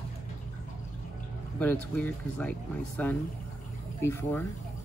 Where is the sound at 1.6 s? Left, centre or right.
Centre.